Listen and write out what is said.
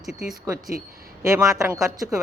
తీసుకొచ్చి ఏమాత్రం ఖర్చుకు.